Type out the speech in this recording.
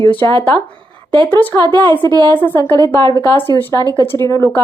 યોજાયા હતા. દેત્રોજ ખાતે આઈસીડીએસ સંકલિત બાળ વિકાસ યોજનાની કચેરીનું.